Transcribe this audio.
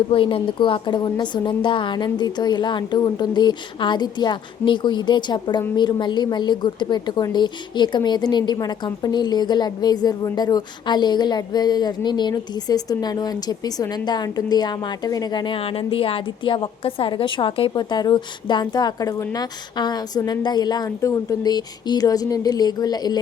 పోయినందుకు అక్కడ ఉన్న సునంద ఆనందితో ఇలా అంటూ ఉంటుంది. ఆదిత్య, నీకు ఇదే చెప్పడం, మీరు మళ్ళీ మళ్ళీ గుర్తుపెట్టుకోండి, ఇక మీద నుండి మన company legal advisor ఉండరు, ఆ లీగల్ అడ్వైజర్ని నేను తీసేస్తున్నాను అని చెప్పి సునంద అంటుంది. ఆ మాట వినగానే ఆనంది, ఆదిత్య ఒక్కసారిగా షాక్ అయిపోతారు. దాంతో అక్కడ ఉన్న సునంద ఇలా అంటూ ఉంటుంది, ఈ రోజు నుండి లీగల్.